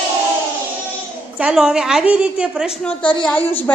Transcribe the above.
ચાલો, હવે આવી રીતે પ્રશ્નોત્તરી આયુષભાઈ.